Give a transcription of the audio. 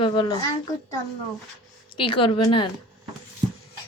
বলো। আর করতাম না। কি করবেন আর?